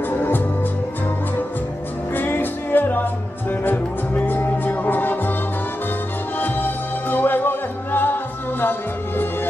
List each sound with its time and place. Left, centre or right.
2.1 s music: left
6.4 s music: left